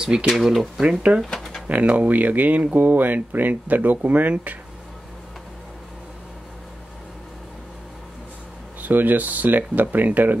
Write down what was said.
Cable of printer, and now we again go and print the document. So just select the printer.